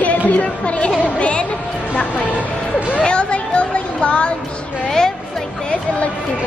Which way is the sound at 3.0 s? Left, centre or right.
Left.